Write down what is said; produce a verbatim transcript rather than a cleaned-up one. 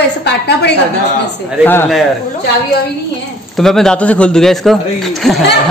ऐसा काटना पड़ेगा बीच में से। अरे हाँ। यार चाबी वाबी नहीं है। तो मैं अपने दांतों से खोल दूंगा इसको।